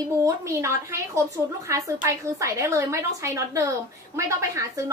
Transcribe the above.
บูทมีน็อตให้ครบชุดลูกค้าซื้อไปคือใส่ได้เลย ไม่ต้องใช้น็อตเดิม ไม่ต้องไปหาซื้อ